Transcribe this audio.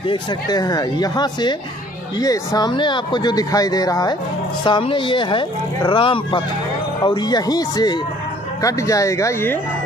देख सकते हैं यहाँ से ये सामने आपको जो दिखाई दे रहा है, सामने ये है रामपथ और यहीं से कट जाएगा ये।